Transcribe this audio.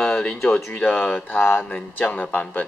09G 的它能降的版本。